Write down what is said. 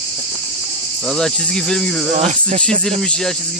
Vallahi çizgi film gibi be. Nasıl çizilmiş ya çizgi.